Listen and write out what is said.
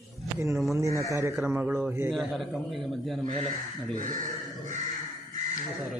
ಇನ್ನು ಮುಂದಿನ ಕಾರ್ಯಕ್ರಮಗಳು ಹೇಗೆ? ಮುಂದಿನ ಕಾರ್ಯಕ್ರಮ ಈಗ ಮಧ್ಯಾಹ್ನ ಮೇಲೆ ನಡೆಯುವುದು.